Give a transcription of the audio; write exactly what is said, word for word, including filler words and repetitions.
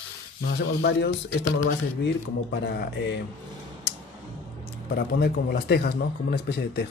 Nos hacemos varios. Esto nos va a servir como para, eh, para poner como las tejas, ¿no? Como una especie de teja.